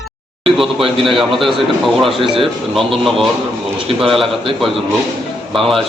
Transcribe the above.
গত কয়েকদিন আগে আমাদের কাছে একটা খবর আসে যে নন্দননগর মুসলিমপাড়া এলাকাতে কয়েকজন লোক বাংলাদেশ।